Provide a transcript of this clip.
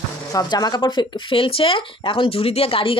সব জামা কাপড় ফেলছে, এখন ঝুড়ি দিয়ে গাড়ি।